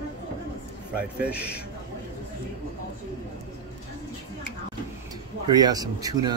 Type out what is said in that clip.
Fried fish. Here you have some tuna.